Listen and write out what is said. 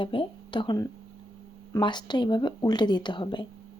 তখন মাছটা এভাবে উল্টে দিতে হবে।